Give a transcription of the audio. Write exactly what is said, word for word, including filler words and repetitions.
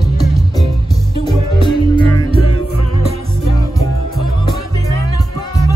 The world.